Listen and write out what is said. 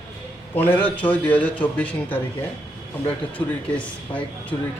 15/6/2024 তারিখে আমরা একটা চুরির কেস, বাইক চুরির।